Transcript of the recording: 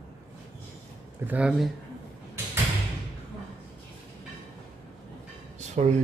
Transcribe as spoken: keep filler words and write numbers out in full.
그 다음에 솔.